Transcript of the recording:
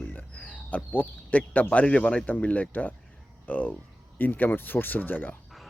আর প্রত্যেকটা বাড়িরে বানাইতাম বিল্লা একটা ইনকামের সোর্সের জায়গা।